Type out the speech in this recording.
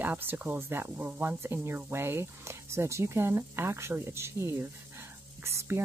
Obstacles that were once in your way so that you can actually achieve, experience.